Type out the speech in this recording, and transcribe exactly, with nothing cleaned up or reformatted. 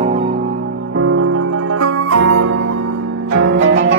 (no speech)